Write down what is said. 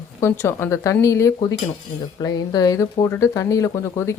கொஞ்சம் அந்த தண்ணியிலேயே கொதிக்கணும். இந்த இது போட்டுட்டு தண்ணியில் கொஞ்சம் கொதிக்கணும்.